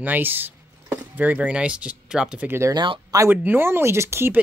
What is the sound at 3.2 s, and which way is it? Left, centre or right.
Speech, right.